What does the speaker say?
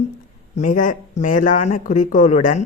மிக மேலான குறிக்கோளுடன்.